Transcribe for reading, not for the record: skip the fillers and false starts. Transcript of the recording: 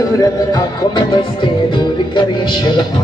सूरत आंखों में मस्ती दूर करे शर्मा।